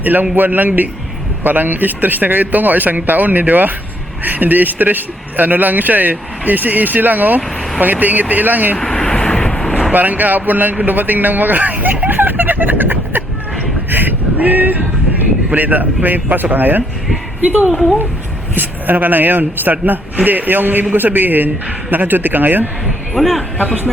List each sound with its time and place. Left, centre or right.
0.0 s a man's voice: right
8.8 s vehicle: centre
9.9 s a man's voice: right
12.0 s a sound: right
13.9 s male singing: right
15.5 s a man's voice: right
17.7 s a woman's voice: centre
18.5 s a man's voice: right
23.1 s a woman's voice: centre